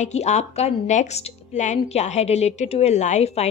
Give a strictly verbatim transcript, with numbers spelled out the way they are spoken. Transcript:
कि आपका next plan क्या है related to your life.